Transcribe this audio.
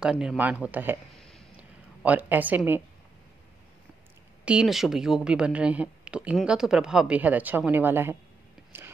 का निर्माण होता है और ऐसे में 3 शुभ योग भी बन रहे हैं, तो इनका तो प्रभाव बेहद अच्छा होने वाला है।